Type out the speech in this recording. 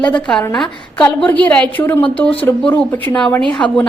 ಇಲ್ಲದ ಕಾರಣ ಕಲಬುರಗಿ, ರಾಯಚೂರು ಮತ್ತು ಸುರಪುರ ಉಪಚುನಾವಣೆ ಹಾಗೂ.